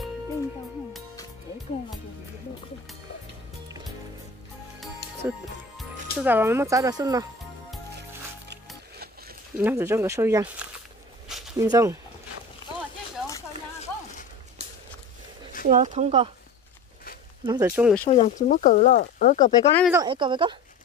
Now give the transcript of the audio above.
Số giờ là nó mất giá được số nào. Nó từ trong cái số yang. Mình dùng. Nó thông qua. Nó từ trong cái số yang chỉ mất cờ rồi. Ở cờ bé con này mình dùng, ở cờ bé con.